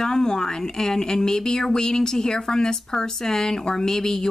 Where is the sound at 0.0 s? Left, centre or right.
Centre.